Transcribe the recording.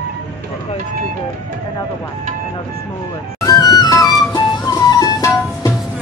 That goes to another one, another smaller.